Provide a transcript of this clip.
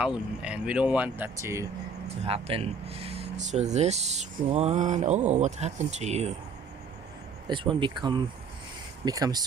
And we don't want that to happen. So this one, oh, what happened to you? This one becomes.